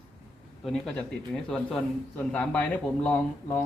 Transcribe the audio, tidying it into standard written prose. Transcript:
ตัวนี้ก็จะติดอยู่ในส่วนสามใบเนี่ยผมลอง